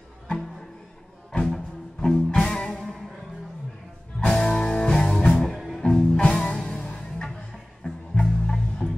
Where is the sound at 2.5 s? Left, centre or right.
Centre.